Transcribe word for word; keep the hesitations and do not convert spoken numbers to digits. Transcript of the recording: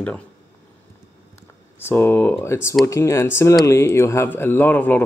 Down. So it's working. And similarly, you have a lot of lot of